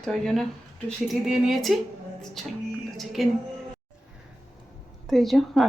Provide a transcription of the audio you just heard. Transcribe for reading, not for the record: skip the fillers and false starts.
তো ওই জন্য একটু সিটি দিয়ে নিয়েছি। চলো ছেঁকে নিই। তো এই যে।